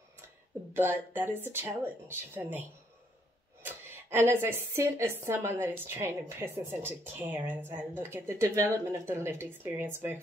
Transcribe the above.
But that is a challenge for me. And as I sit as someone that is trained in person-centered care, and as I look at the development of the lived experience.